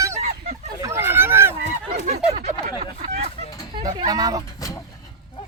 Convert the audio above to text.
Tama ba?